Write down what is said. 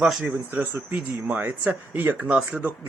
Ваш рівень стресу підіймається, і як наслідок.